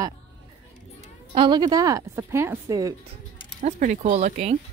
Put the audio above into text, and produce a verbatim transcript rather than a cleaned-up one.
Oh, look at that. It's a pantsuit. That's pretty cool looking.